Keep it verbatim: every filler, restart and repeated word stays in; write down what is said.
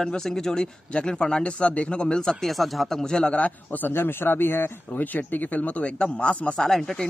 रणवीर सिंह की जोड़ी जैकलिन फर्नांडिस के साथ देखने को मिल सकती है, ऐसा जहां तक मुझे लग रहा है। और संजय मिश्रा भी है, रोहित शेट्टी की फिल्म, तो एकदम मास मसाला एंटरटेनमेंट।